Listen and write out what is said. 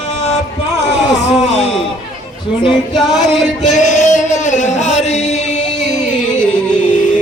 सुनी चारिते नरहरी.